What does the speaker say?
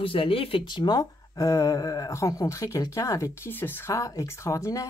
Vous allez effectivement rencontrer quelqu'un avec qui ce sera extraordinaire.